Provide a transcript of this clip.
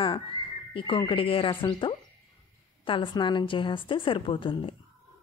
ఈ కుంకుడుకాయ రసంతో తలస్నానం చేసేస్తే సరిపోతుంది.